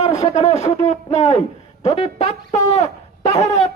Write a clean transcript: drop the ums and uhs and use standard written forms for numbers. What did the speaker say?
সেখানে সুযোগ নাই। যদি থাকত তাহলে।